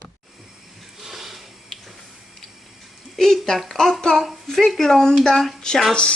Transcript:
I tak oto wygląda ciasto.